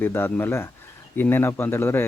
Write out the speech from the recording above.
ಇದಾದಮೇಲೆ ಇನ್ನೇನಪ್ಪ ಅಂತ ಹೇಳಿದ್ರೆ.